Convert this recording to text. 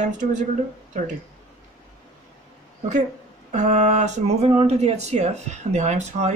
Times 2 is equal to 30. Okay, so moving on to the HCF, the highest